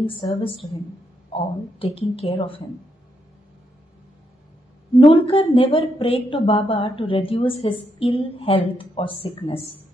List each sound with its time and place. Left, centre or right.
0.0 s a woman's voice: left
4.9 s a woman's voice: left